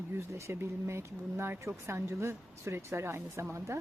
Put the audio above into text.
Yüzleşebilmek, bunlar çok sancılı süreçler aynı zamanda.